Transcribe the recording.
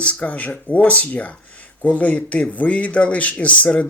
Скаже: ось я, коли ти видалиш із серед.